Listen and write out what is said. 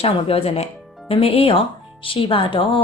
လျှောက်မပြောချင်နဲ့။မေမေအေးရောရှိပါတော့။